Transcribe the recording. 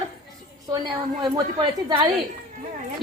सोन्या मोतीपोळ्याची जाळी.